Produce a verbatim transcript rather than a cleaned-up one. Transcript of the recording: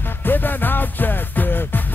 With an objective.